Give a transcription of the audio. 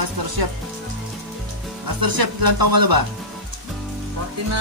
Master Chef. Master Chef, ilang taon ka na ba? 49.